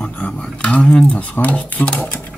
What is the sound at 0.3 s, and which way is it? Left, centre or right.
Speech, centre.